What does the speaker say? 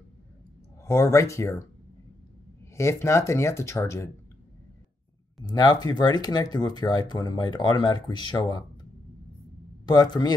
or right here. If not, then you have to charge it. Now, if you've already connected with your iPhone, it might automatically show up. But for me,